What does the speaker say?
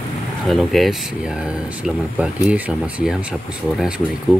Halo guys, ya selamat pagi, selamat siang, selamat sore, assalamualaikum.